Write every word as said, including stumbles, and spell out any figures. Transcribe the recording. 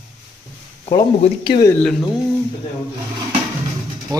குழம்பு கொதிக்கவே இல்லை இன்னும்.